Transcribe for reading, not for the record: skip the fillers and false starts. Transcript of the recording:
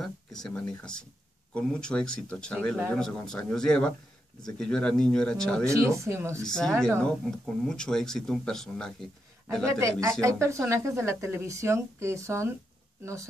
Que se maneja así, con mucho éxito, Chabelo. Yo no sé cuántos años lleva, desde que yo era niño era Chabelo. Muchísimos, y sigue, ¿no? Con mucho éxito un personaje de la televisión. Hay personajes de la televisión que son, no sé,